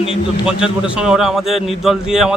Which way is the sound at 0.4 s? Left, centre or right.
Centre.